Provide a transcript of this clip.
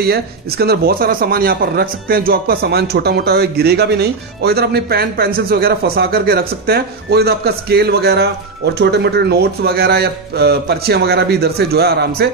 है। इसके अंदर बहुत सारा सामान यहाँ पर रख सकते हैं, जो आपका सामान छोटा मोटा है गिरेगा भी नहीं। और इधर अपनी पेन पेंसिल्स वगैरह फंसा करके रख सकते हैं। और इधर आपका स्केल वगैरह और छोटे मोटे नोट्स वगैरह या पर्चियां वगैरह भी इधर से जो है आराम से।